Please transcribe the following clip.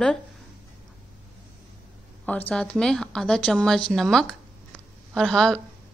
और साथ में आधा चम्मच नमक और हाफ।